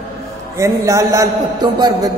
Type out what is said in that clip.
यानी लाल लाल पत्तों पर।